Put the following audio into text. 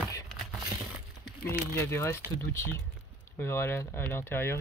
Mais il y a des restes d'outils à l'intérieur.